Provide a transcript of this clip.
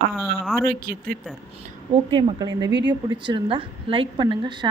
ஆரோக்கியத்தை தரும். ஓகே மக்கள், இந்த வீடியோ பிடிச்சிருந்தா லைக் பண்ணுங்கள், ஷேர்.